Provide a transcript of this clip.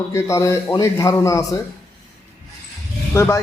তার অনেক ধারণা আছে। তো বাইক।